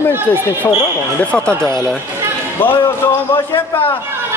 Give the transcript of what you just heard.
Utvisning förra gången, det fattar inte jag heller. Bra Jonsson, bra kämpa!